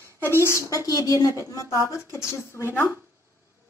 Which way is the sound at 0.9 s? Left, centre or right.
Left.